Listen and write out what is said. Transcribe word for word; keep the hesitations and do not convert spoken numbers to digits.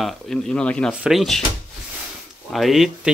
Indo aqui na frente, aí tem.